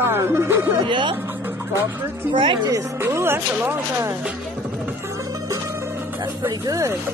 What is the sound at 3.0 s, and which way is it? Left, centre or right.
Speech, right.